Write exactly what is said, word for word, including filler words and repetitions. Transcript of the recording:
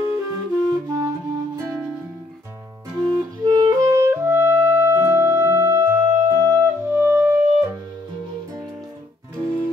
(no speech)